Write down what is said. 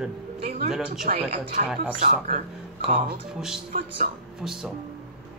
They learned to play a type of soccer called futsal. Futsal.